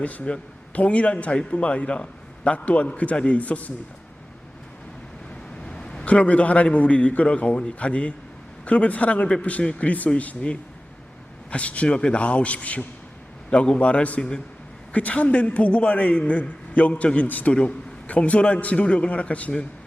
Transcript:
않으시면 동일한 자일 뿐만 아니라 나 또한 그 자리에 있었습니다. 그럼에도 하나님은 우리를 이끌어 가니, 그럼에도 사랑을 베푸시는 그리스도이시니 다시 주님 앞에 나아오십시오 라고 말할 수 있는 그 참된 복음 안에 있는 영적인 지도력, 겸손한 지도력을 허락하시는.